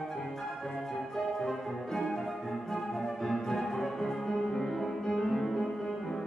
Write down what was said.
(no speech)